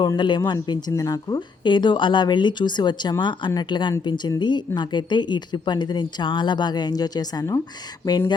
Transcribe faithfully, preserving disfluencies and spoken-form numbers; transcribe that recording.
ఉండలేము అనిపించింది నాకు. ఏదో అలా వెళ్ళి చూసి వచ్చామా అన్నట్లుగా అనిపించింది నాకైతే. ఈ ట్రిప్ అనేది నేను చాలా బాగా ఎంజాయ్ చేశాను. మెయిన్గా.